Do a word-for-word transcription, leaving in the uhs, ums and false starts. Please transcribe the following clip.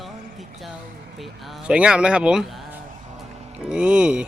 สวยงามนะครับผม นี่